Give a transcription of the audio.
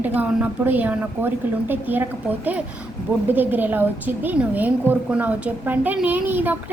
గా ఉన్నప్పుడు ఏమన్నా కోరికలు ఉంటే తీరకపోతే బొడ్డు దగ్గర ఇలా వచ్చిద్ది, నువ్వేం కోరుకున్నావో చెప్పంటే నేను ఇది ఒకటే.